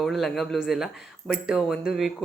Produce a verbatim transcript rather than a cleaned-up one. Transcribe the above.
ಅವಳು ಲಂಗ ಬ್ಲೌಸ್ ಎಲ್ಲ. ಬಟ್ ಒಂದು.